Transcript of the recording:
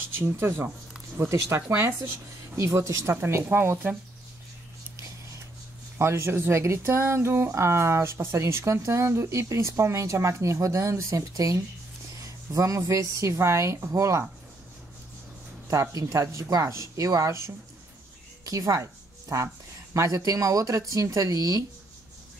Tintas, ó. Vou testar com essas e vou testar também com a outra. Olha o Josué gritando, os passarinhos cantando e principalmente a maquininha rodando, sempre tem. Vamos ver se vai rolar. Tá pintado de guache? Eu acho que vai, tá? Mas eu tenho uma outra tinta ali.